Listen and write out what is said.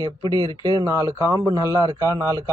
எப்படி இருக்குது, 4 காம்பு நல்லா இருக்கா, 4.